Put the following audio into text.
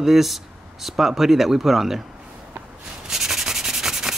This spot putty that we put on there.